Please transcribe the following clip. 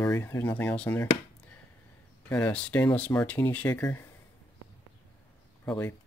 There's nothing else in there. Got a stainless martini shaker. Probably